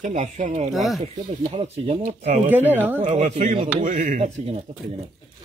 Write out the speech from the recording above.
Kan leɛca, leɛca cwiya, bac mḥal ad tegneḍ. Ur ggan ara, ha? Ah, ad tegneḍ, oui. Ad tegneḍ, ad tegneḍ.